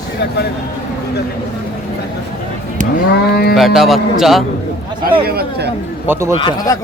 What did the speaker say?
বেটা বাচ্চা। কত বলছেন?